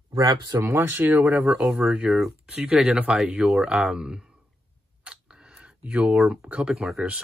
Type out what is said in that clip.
Wrap some washi or whatever over your, so you can identify your Copic markers.